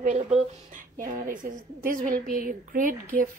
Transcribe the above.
Available. Yeah, this will be a great gift.